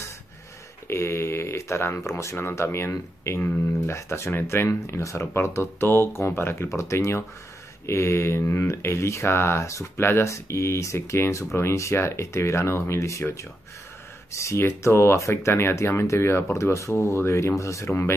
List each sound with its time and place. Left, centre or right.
0.8 s speech: left
4.6 s speech: left